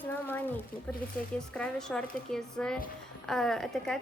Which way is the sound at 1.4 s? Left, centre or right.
Centre.